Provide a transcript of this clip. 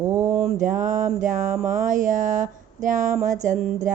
ഓം രാം രാമായ രാമചന്ദ്ര.